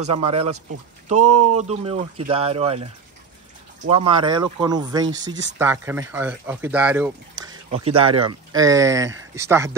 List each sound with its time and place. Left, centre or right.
0.0 s speech: centre
1.2 s speech: right
1.6 s speech: centre
3.9 s speech: centre
7.9 s speech: right
8.2 s speech: centre